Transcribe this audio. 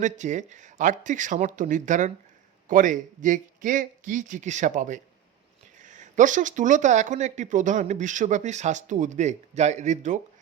চেয়ে আর্থিক সামর্থ্য নির্ধারণ করে যে কে কী চিকিৎসা পাবে। দর্শক, স্থূলতা এখন একটি প্রধান বিশ্বব্যাপী স্বাস্থ্য উদ্বেগ, যা হৃদরোগ,